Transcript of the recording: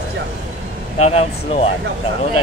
刚刚吃完，想说再。